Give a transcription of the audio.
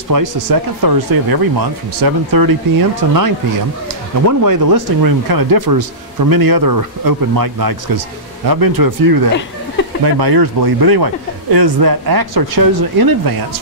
Place the second Thursday of every month from 7:30 p.m. to 9 p.m. And one way the listening room kind of differs from many other open mic nights, because I've been to a few that made my ears bleed, but anyway, is that acts are chosen in advance.